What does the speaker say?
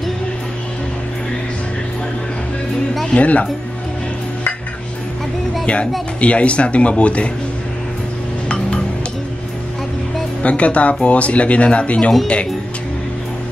Yan lang. Yan. Iayos natin mabuti. Pagkatapos, ilagay na natin yung egg.